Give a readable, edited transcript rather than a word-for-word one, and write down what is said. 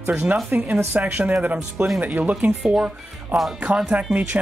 There's nothing in the section there that I'm splitting that you're looking for. Contact me,